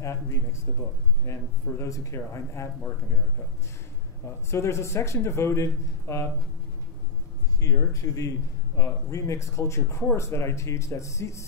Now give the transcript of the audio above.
At Remix the Book. And for those who care, I'm at Mark Amerika. So there's a section devoted here to the Remix Culture course that I teach that